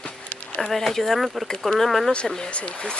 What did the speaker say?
A ver, ayúdame porque con una mano se me hace difícil.